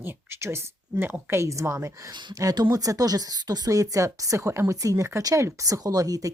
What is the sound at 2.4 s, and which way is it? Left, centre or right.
A woman's voice, right.